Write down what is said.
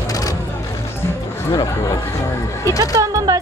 카메라 보여가지고. 이쪽도 한번.